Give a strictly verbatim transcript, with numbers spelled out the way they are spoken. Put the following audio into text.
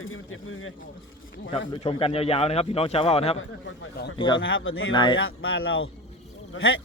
ครับดูชมกันยาวๆนะครับ พี่น้องชาวว่าวนะครับ สองตัวนะครับวันนี้ นาย ยักษ์บ้านเรา เฮ้